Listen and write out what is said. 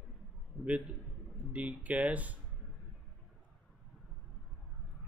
with the cash.